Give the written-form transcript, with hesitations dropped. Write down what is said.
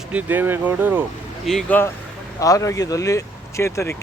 D ದೇವೇಗೌಡರು ಈಗ ಆರೋಗ್ಯದಲ್ಲಿ ಚೇತರಿಕೆ.